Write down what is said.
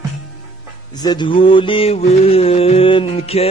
زادهولي وين.